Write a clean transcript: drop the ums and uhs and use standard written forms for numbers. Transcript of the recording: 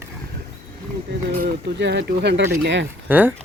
മറ്റേത് തുജ 200 ഇല്ലേ? ഏ?